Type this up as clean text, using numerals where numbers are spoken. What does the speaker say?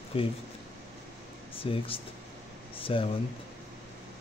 Fifth, sixth, seventh.